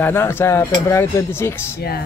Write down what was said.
Ano, sa February 26. Yeah.